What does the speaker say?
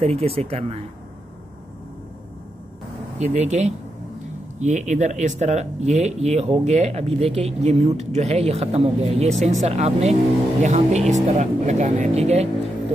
तरीके से करना है। ये देखें, ये इधर इस तरह ये हो गया है। अभी देखें ये म्यूट जो है ये ख़त्म हो गया है। ये सेंसर आपने यहाँ पे इस तरह लगाना है, ठीक है। तो।